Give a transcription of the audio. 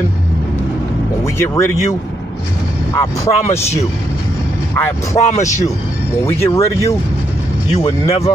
When we get rid of you, I promise you, when we get rid of you, you will never.